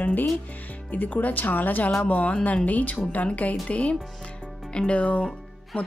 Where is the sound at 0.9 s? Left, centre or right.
Left.